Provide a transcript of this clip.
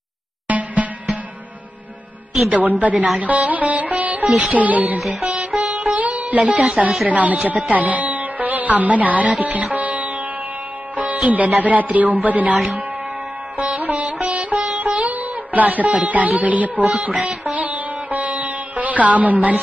இந்த 9 நாளும் நிஷ்டையில இருந்து லலிதா சகஸ்ரநாம ஜபத்தால அம்மனை ஆராதிக்கணும். இந்த நவராத்திரி 9 நாளும் வாசப்படி தாண்டி வெளியே போகக்கூடாது. காமம் மனசு.